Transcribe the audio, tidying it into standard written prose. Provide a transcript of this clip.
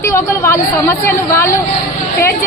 ప్రతి ఒక్కరు వాళ్ళ సమస్యను వాళ్ళు ఫేస్.